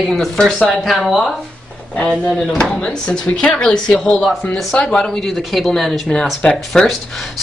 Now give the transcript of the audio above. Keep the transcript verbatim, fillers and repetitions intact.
Taking the first side panel off, and then in a moment, since we can't really see a whole lot from this side, why don't we do the cable management aspect first.